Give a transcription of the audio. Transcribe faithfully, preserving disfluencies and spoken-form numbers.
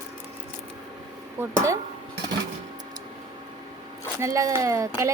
போட்டு நல்லா கிளறி.